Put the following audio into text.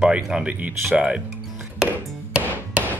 Bite onto each side.